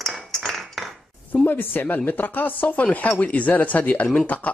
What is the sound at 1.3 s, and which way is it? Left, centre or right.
Speech, left.